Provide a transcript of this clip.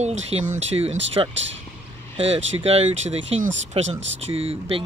Him to instruct her to go to the king's presence to beg.